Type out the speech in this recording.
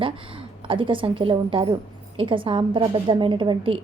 అధిక సంఖ్యలో ఉంటారు. ఇక సాంప్రబద్ధమైనటువంటి.